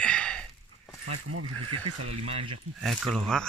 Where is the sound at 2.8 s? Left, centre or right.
Centre.